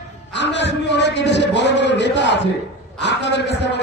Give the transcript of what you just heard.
আমরা শুনি অনেক এদেশে বড় বড় নেতা আছে, আপনাদের কাছে আমার।